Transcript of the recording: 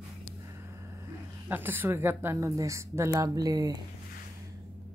At least we got ano this, the lovely.